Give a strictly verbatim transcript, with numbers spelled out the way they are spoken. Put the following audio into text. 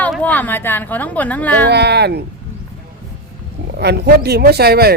พ่อมาอาจารย์เขาทั้งบนทั้ง แต่ ล่าง ว่าอัน อันคนที่มาใส่ไว้